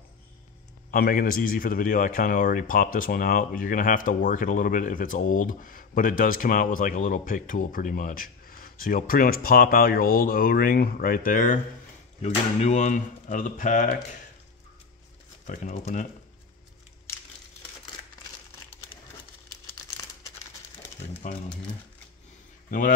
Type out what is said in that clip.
I'm making this easy for the video. I kind of already popped this one out. You're gonna have to work it a little bit if it's old, but it does come out with like a little pick tool pretty much. So you'll pretty much pop out your old O-ring right there. You'll get a new one out of the pack. If I can open it. If I can find one here. And what